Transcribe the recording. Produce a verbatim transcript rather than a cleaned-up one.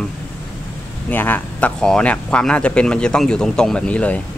เนี่ยฮะตะขอเนี่ยความน่าจะเป็นมันจะต้องอยู่ตรงๆแบบนี้เลย